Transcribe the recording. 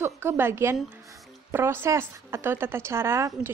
Ke bagian proses atau tata cara mencuci.